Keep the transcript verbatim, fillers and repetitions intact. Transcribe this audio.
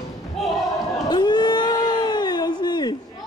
えー、惜しい。